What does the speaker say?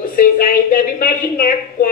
Vocês aí devem imaginar qual.